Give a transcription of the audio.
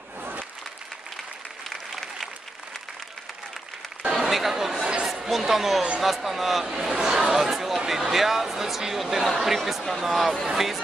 Некако спонтано настана целата идеја, значи од една преписка на Facebook.